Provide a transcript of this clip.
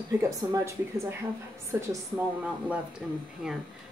Pick up so much because I have such a small amount left in the pan.